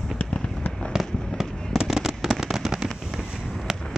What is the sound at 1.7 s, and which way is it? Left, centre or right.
Fireworks, centre.